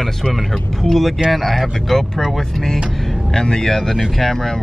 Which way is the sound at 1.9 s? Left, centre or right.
Centre.